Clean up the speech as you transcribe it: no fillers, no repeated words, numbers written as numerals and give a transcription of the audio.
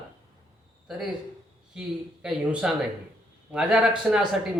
तरी ही काही हिंसा नाही. माझ्या रक्षणासाठी.